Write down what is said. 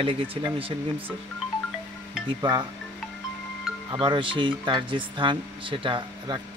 লেগেছিলাম Asian গেমসের। দীপা আবারও সেই তার যে স্থান সেটা রাখতে।